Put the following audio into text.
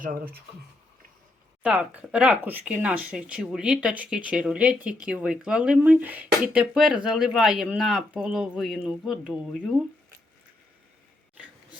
Жарочку. Так, ракушки наші, чи уліточки, чи рулетики виклали ми. І тепер заливаємо наполовину водою.